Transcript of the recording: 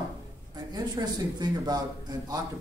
An interesting thing about an octopus.